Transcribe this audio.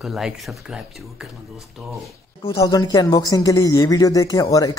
को like subscribe जरूर करना दोस्तों। 2000 की अनबॉक्सिंग के लिए ये वीडियो देखें और एक।